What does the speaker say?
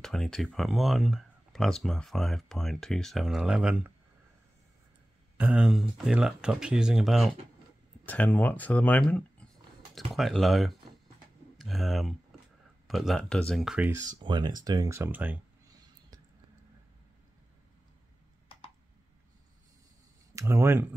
22.1, Plasma 5.2711, and the laptop's using about 10 watts at the moment. It's quite low, but that does increase when it's doing something. I won't